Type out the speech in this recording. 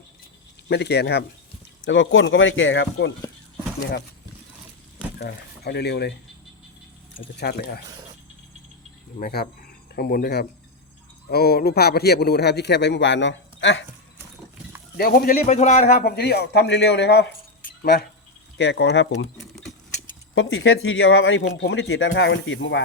ไม่ได้แกะนะครับ แล้วก็ก้นก็ไม่ได้แกะครับ ก้น นี่ครับ เอาเร็วๆเลย เอาจะชัดเลยอ่ะ เห็นไหมครับ ข้างบนด้วยครับ เอารูปภาพมาเทียบกันดูนะครับ ที่แคปไว้เมื่อวานเนาะอ่ะ เดี๋ยวผมจะรีบไปธุระนะครับ ผมจะรีบทำเร็วๆเลยครับ มาแกะก่อนครับผม ติดแค่ทีเดียวครับ อันนี้ผมไม่ได้ติดด้านข้างไม่ได้ติดเมื่อวาน